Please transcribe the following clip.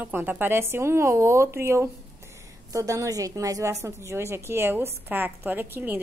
Conta. Aparece um ou outro e eu tô dando jeito. Mas o assunto de hoje aqui é os cactos. Olha que lindo.